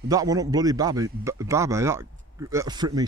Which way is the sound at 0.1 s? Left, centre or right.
Centre.